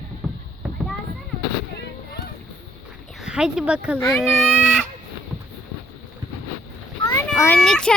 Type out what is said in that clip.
Hadi bakalım. Anne.